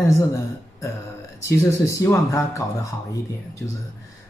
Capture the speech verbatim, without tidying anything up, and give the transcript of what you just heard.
但是呢，呃，其实是希望他搞得好一点，就是。